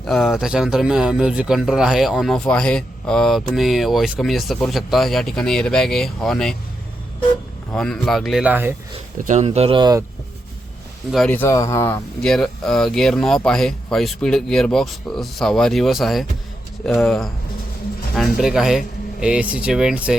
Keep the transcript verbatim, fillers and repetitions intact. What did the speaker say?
अ, त्याच्यानंतर music control आहे, on off आहे. अ, तुम्ही व्हॉइस कमी जास्त करू शकता. या ठिकाणी एअरबॅग आहे, हॉर्न आहे, हॉर्न लागलेला आहे. त्याच्यानंतर अ, गाडीचा हा gear gear knob आहे, five speed gearbox, सहावा रिवर्स आहे, हँडब्रेक आहे, ए सीचे वेंट्स आहे.